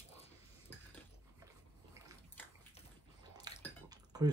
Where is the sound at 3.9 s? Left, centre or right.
Centre.